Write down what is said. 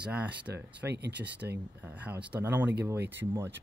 Disaster. It's very interesting how it's done. I don't want to give away too much.